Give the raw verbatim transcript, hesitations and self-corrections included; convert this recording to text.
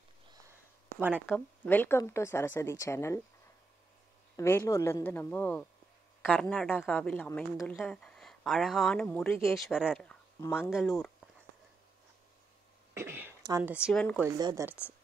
வணக்கம், welcome to Saraswathi channel. வேலூர்லேருந்து நம்ம கர்நாடகாவில் அமைந்துள்ள அழகான முருகேஸ்வரர் மங்களூர் அந்த சிவன் கோயில் தான் தரிசி.